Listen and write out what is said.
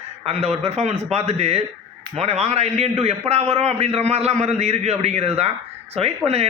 அந்த ஒரு பெர்ஃபார்மன்ஸ் பார்த்துட்டு மோனே வாங்கடா இந்தியன் 2 எப்படா வரும் அப்படின்ற மாதிரிலாம் மருந்து இருக்குது அப்படிங்கிறது தான். ஸோ வெயிட் பண்ணுங்கள்.